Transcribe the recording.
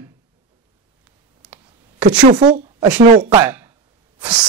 كتشوفوا اشنو وقع. في.